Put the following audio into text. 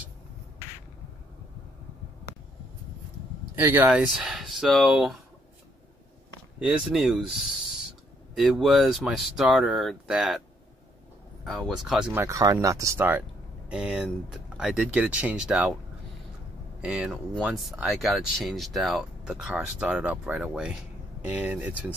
Hey guys, so here's the news. It was my starter that was causing my car not to start, and I did get it changed out. And once I got it changed out, the car started up right away, and it's been